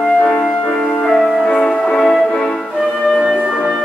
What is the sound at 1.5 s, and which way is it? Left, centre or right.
Music, centre.